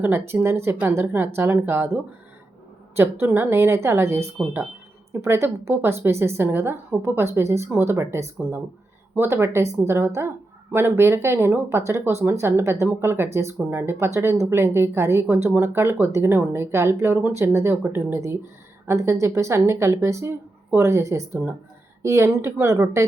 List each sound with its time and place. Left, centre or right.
0.0 s speech: right
4.4 s speech: centre
5.1 s speech: right